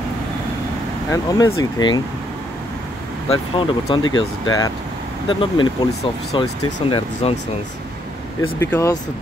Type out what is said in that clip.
An amazing thing that I found about Chandigarh is that there are not many police officers stationed at the junctions. It's because